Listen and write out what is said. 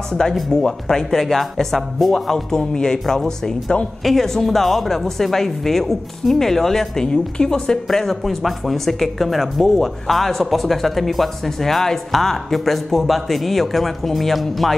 Capacidade boa para entregar essa boa autonomia aí para você. Então, em resumo da obra, você vai ver o que melhor lhe atende, o que você preza por um smartphone. Você quer câmera boa? Ah, eu só posso gastar até R$ 1.400. Ah, eu prezo por bateria, eu quero uma economia maior.